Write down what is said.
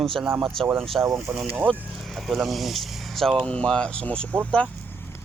Salamat sa walang sawang panonood at walang sawang sumusuporta.